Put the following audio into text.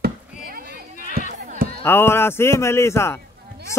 Ahora sí, Melissa.